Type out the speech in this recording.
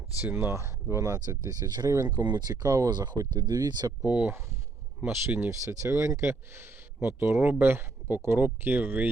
Ціна 12 тисяч гривень. Кому цікаво, заходьте, дивіться. По машині все ціленьке, мотор робить, по коробці.